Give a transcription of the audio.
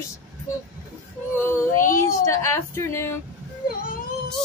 Please the afternoon.